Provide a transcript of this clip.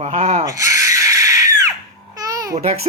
বাপ, প্রোডাকশন।